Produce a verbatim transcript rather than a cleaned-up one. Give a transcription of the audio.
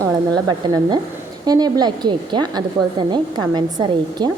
All എന്നുള്ള button ഒന്ന് enable ആക്കി വയ്ക്കുക. അതുപോലെ തന്നെ കമൻറ്റ്സ് അറിയിക്കുക.